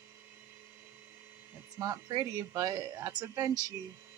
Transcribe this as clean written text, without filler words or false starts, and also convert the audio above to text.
It's not pretty, but that's a benchy.